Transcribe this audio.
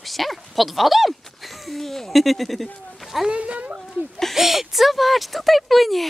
Się? Pod wodą? Nie. Ale na morzu. Zobacz, tutaj płynie.